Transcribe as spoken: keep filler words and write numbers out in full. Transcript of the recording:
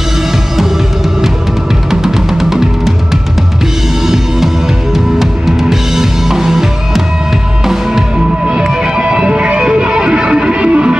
(no speech)